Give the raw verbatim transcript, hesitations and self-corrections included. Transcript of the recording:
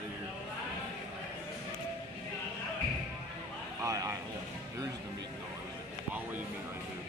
Right here. Alright, alright, hold on. Here's the meat, though. There's the quality meat right here.